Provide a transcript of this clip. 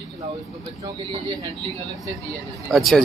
चलाओ इसको, बच्चों के लिए ये हैंडलिंग अलग से दी है जैसे। अच्छा।